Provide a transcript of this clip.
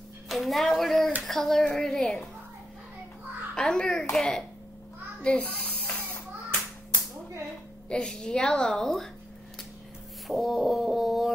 And now we're going to color it in. I'm going to get this yellow for.